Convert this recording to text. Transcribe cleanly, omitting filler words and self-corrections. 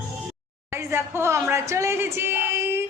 Guys দেখো আমরা চলে এসেছি।